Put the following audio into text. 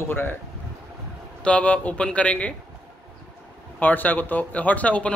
हो रहा है। तो अब आप ओपन करेंगे हॉटस्टार को, तो हॉटस्टार ओपन।